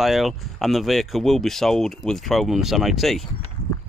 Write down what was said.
And the vehicle will be sold with 12 months MOT.